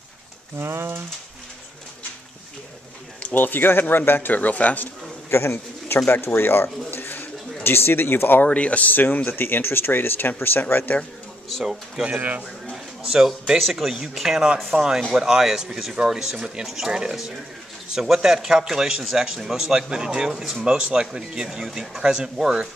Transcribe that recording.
Well, if you go ahead and run back to it real fast, go ahead and turn back to where you are. Do you see that you've already assumed that the interest rate is 10% right there? So go ahead. Yeah. So basically you cannot find what I is because you've already assumed what the interest rate is. So what that calculation is actually most likely to do, it's most likely to give you the present worth.